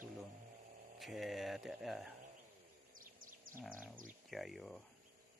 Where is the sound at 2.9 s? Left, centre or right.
Right.